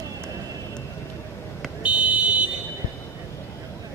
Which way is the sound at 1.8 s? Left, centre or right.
Centre.